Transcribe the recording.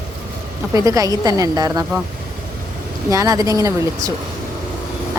അപ്പോൾ ഇത് കയ്യിൽ തന്നെ ഉണ്ടായിരുന്നു. അപ്പോൾ ഞാൻ അതിനെങ്ങനെ വിളിച്ചു.